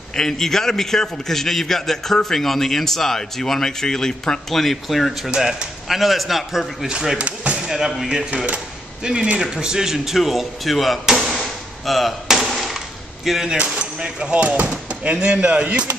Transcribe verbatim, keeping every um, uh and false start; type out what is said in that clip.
And you gotta be careful because you know you've got that kerfing on the inside, so you wanna make sure you leave plenty of clearance for that. I know that's not perfectly straight, but we'll clean that up when we get to it. Then you need a precision tool to uh, uh, get in there and make the hole. And then uh, you can